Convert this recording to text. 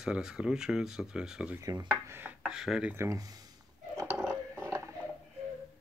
Раскручиваются, то есть вот таким шариком.